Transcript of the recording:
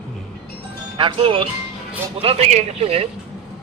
এখন ও কোথা থেকে এসেছে?